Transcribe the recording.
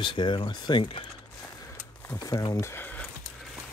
Here, and I think I found